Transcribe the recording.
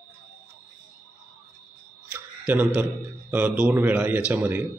त्यानंतर दोन वेळा याच्यामध्ये.